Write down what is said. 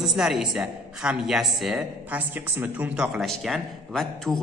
Asoslari esa ham yassi, pastki qismi to'mtoqlashgan va to'g'ri.